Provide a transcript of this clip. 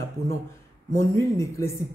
La peau, non. Mon huile n'éclaircit.